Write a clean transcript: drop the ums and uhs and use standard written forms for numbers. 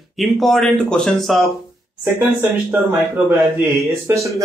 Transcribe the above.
Important questions of second semester microbiology, especially.